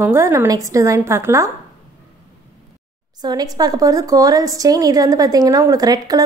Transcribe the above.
நம்ம next design பார்க்கலாம். So next பார்க்க போகிறது கோரல்ஸ் செயின். இது வந்து பார்த்தீங்கன்னா உங்களுக்கு ரெட் கலர்.